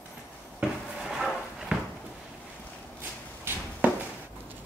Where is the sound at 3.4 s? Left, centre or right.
Right.